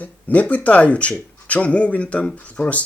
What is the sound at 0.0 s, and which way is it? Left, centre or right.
Speech, left.